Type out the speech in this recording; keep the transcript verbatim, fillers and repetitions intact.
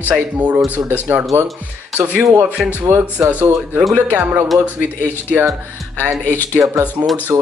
Sight mode also does not work. So few options works. Uh, so regular camera works with H D R and H D R plus mode. So